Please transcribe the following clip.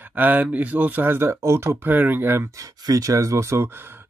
And it also has the auto pairing feature as well. So